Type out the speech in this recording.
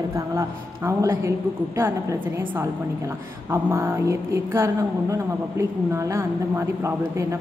இருக்காங்களா, அவங்கள ஹெல்ப்பு கூப்பிட்டு அந்த பிரச்சனையை சால்வ் பண்ணிக்கலாம். அம்மா எக்காரணம் கொண்டும் நம்ம பப்ளிக் முன்னால் அந்த மாதிரி ப்ராப்ளத்தை என்ன.